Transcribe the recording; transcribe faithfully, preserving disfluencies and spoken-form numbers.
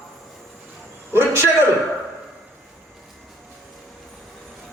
ವೃಕ್ಷಗಳು.